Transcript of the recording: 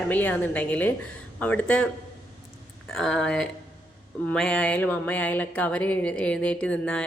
Family ആണെന്നുണ്ടെങ്കിൽ അവിടുത്തെ ഉമ്മയായാലും അമ്മയായാലൊക്കെ അവർ എഴുന്നേറ്റ്.